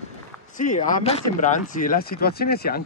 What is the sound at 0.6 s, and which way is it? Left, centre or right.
Speech, left.